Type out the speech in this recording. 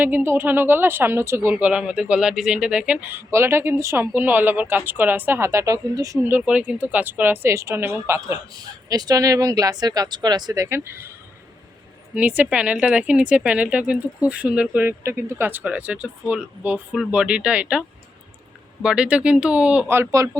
কিন্তু উঠানো গলা, সামনে হচ্ছে গোল গলার মধ্যে। গলার ডিজাইনটা দেখেন, গলাটা কিন্তু সম্পূর্ণ অল ওভার কাজ করা আছে। হাতাটাও কিন্তু সুন্দর করে কিন্তু কাজ করা আছে, স্টোন এবং পাথর, স্টোন এবং গ্লাসের কাজ করা আছে। দেখেন নিচে প্যানেলটা দেখেন, নিচে প্যানেলটা কিন্তু খুব সুন্দর করে একটা কিন্তু কাজ করা আছে। হচ্ছে ফুল ফুল বডিটা, এটা বডিতে কিন্তু অল্প অল্প।